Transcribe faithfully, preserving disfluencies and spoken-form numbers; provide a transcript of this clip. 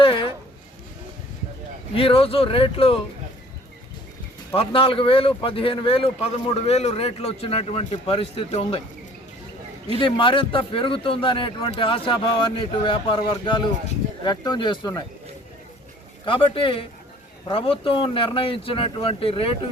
ఈరోజు రేట్లు పద్నాలుగు వేలు, పదిహేను వేలు, పదమూడు వేలు రేట్లు వచ్చినటువంటి పరిస్థితి ఉంది. ఇది మరింత పెరుగుతుందనేటువంటి ఆశాభావాన్ని ఇటు వ్యాపార వర్గాలు వ్యక్తం చేస్తున్నాయి. కాబట్టి ప్రభుత్వం నిర్ణయించినటువంటి రేటు.